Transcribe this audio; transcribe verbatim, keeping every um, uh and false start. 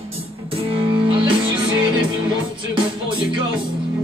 I'll let you see it if you want to before you go.